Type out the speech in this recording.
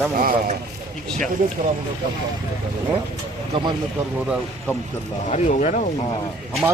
तबीयत खराब हो गया, कमर में दर्द हो रहा है, कम चल रहा है। भारी हो गया ना। हाँ, हमारे।